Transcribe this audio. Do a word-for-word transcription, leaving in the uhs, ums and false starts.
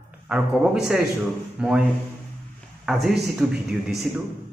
আৰু ক'ব বিচাৰিছোঁ, মই আজিৰ যিটো ভিডিঅ' দিছিলোঁ।